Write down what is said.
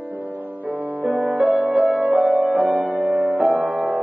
(no speech)